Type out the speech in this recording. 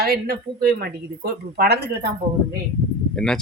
இன்னும் பூக்கவே மாட்டேங்குது. படந்துக்கிட்டு தான் போகுதுங்க. என்ன?